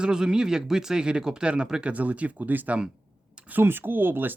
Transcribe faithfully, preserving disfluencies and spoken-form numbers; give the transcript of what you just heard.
Зрозумів, якби цей гелікоптер, наприклад, залетів кудись там в Сумську область.